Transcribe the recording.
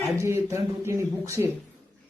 આજે ત્રણ રોટલીની ભૂખ છે.